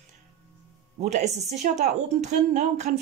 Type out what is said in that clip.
Wo da ist es sicher da oben drin, ne, und kann